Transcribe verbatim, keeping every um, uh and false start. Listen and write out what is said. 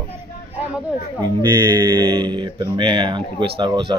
Quindi per me anche questa cosa.